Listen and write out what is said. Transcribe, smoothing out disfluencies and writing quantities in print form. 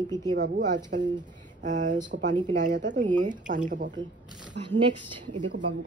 पीती है बाबू आजकल, उसको पानी पिलाया जाता है, तो ये पानी का बॉटल। नेक्स्ट ये देखो बाबू।